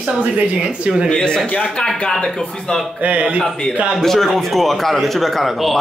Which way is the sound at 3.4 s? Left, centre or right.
Centre.